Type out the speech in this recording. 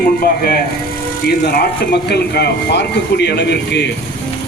முன்பாக இந்த நாட்டு மக்கள் பார்க்கக்கூடிய அளவிற்கு.